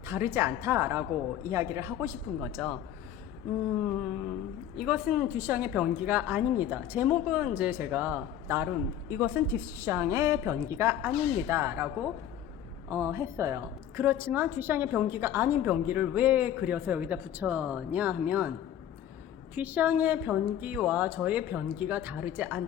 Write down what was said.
다르지 않다라고 이야기를 하고 싶은 거죠. 이것은 뒤샹의 변기가 아닙니다. 제목은 이제 제가 나름 이것은 뒤샹의 변기가 아닙니다 라고 했어요. 그렇지만 뒤샹의 변기가 아닌 변기를 왜 그려서 여기다 붙였냐 하면, 뒤샹의 변기와 저의 변기가 다르지